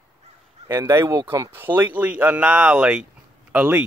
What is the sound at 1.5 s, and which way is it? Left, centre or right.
Speech, right.